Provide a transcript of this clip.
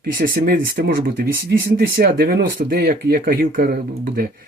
Після 70 може бути 80, 90, де яка гілка буде.